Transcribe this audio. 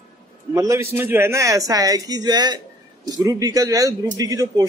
मतलब इसमें जो है ना ऐसा है कि जो है ग्रुप डी का जो है, ग्रुप डी की जो पोस्ट।